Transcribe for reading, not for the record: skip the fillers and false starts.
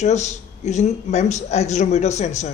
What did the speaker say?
Using MEMS accelerometer sensor.